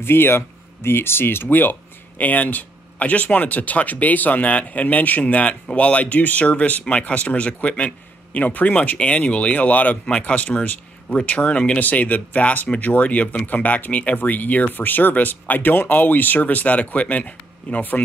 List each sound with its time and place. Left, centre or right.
0.0 s speech: left